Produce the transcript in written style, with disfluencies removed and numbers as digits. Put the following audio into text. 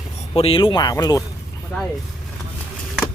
พอดีลูกหมากมันหลุด ใช่